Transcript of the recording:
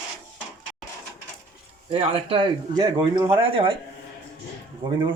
এই আরেকটা ইয়ে গোবিন্দপুর ভাড়া আছে ভাই, গোবিন্দপুর।